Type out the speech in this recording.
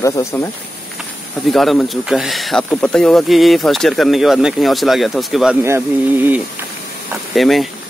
उस समय अभी गार्डन बन चुका है। आपको पता ही होगा कि फर्स्ट ईयर करने के बाद मैं कहीं और चला गया था, उसके बाद मैं अभी MA।